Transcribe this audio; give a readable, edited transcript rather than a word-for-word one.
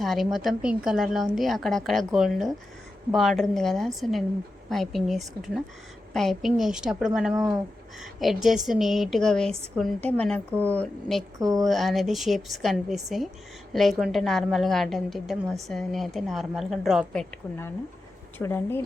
శారీ మొత్తం పింక్ కలర్లో ఉంది, అక్కడక్కడ గోల్డ్ బార్డర్ ఉంది కదా. సో నేను పైపింగ్ చేసుకుంటున్నా. పైపింగ్ వేసేటప్పుడు మనము ఎడ్జెస్ నీట్గా వేసుకుంటే మనకు నెక్ అనేది షేప్స్ కనిపిస్తాయి, లేకుంటే నార్మల్గా అడ్డం తిడ్డం వస్తుంది. నేనైతే నార్మల్గా డ్రాప్ పెట్టుకున్నాను చూడండి.